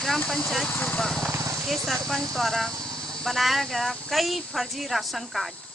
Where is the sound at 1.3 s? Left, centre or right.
Right.